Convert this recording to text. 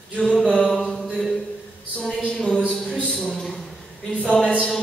Du rebord de son ecchymose plus sombre, une formation.